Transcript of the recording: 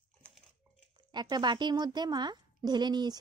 একটা বাটির মধ্যে মা ঢেলে নিয়েছে।